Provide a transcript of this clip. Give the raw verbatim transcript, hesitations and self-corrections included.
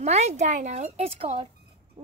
My dino is called.